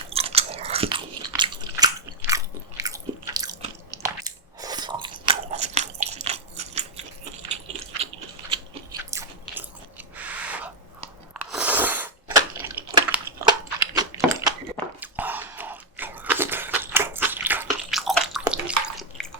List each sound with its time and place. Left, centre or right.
0.1 s biting: centre
4.6 s chewing: centre
5.3 s biting: centre
8.4 s biting: centre
10.2 s a sound: centre
15.0 s chewing: centre